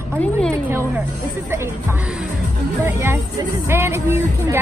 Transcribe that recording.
I'm going to kill her. This is the 8th time. But yes, this is, and if you can guess.